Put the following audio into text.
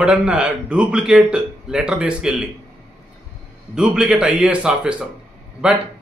ఎవడన్నా duplicate letter తీసుకెళ్ళి, duplicate IAS officer but.